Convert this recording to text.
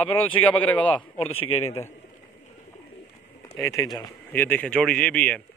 अब और क्या बकरे का और तो शिके नहीं थे। ये थे जाना। ये देखें जोड़ी ये भी है।